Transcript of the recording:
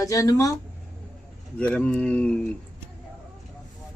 जन्म? जन्म.